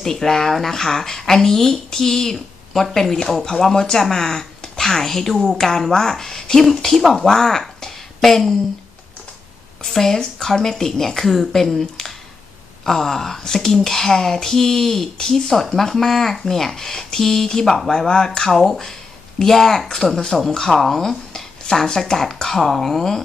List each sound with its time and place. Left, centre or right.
0.0 s a woman's voice: centre
9.8 s speech: centre
18.5 s speech: centre